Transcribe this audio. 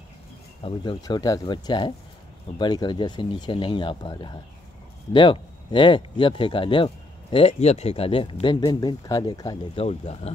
अब जो छोटा सा बच्चा है वो बड़े की वजह से नीचे नहीं आ पा रहा। ले ए ये फेंका, ले ए ये फेंका, ले बिन बिन बिन खा ले खा ले, दौड़ जा। हाँ।